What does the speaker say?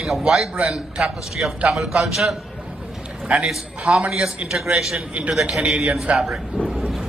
A vibrant tapestry of Tamil culture and its harmonious integration into the Canadian fabric.